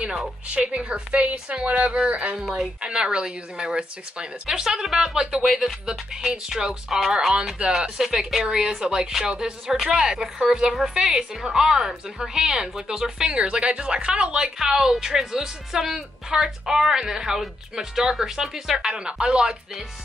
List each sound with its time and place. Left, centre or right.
0.0 s a woman's voice: centre
2.3 s a woman's voice: centre
4.5 s a woman's voice: centre
7.6 s a woman's voice: right
8.0 s a woman's voice: centre